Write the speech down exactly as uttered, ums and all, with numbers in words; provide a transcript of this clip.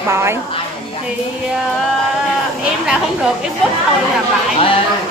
Bòi. Thì uh, em làm không được, em bút thôi làm lại.